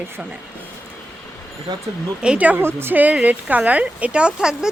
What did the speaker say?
এটা হচ্ছে red colour, এটাও থাকবে।